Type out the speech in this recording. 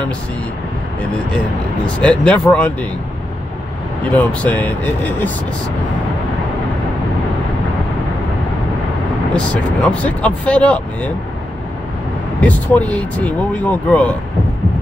Supremacy and it is never ending. You know what I'm saying? It's sickening. I'm sick. I'm fed up, man. It's 2018. When we gonna grow up?